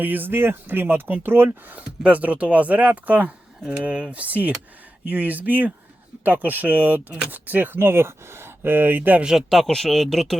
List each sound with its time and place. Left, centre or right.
0.0 s speech: right
1.7 s speech: right
7.8 s speech: right
9.6 s speech: centre